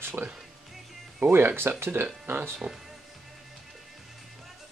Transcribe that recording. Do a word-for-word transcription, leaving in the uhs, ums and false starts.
Actually. Oh, he accepted it. Nice one.